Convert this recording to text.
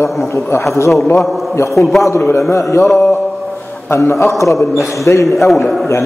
حفظه الله يقول: بعض العلماء يرى أن أقرب المسجدين أولى، يعني.